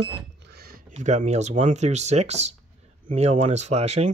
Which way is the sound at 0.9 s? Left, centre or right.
Right.